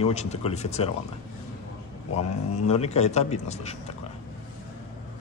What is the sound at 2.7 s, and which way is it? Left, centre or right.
Speech, centre.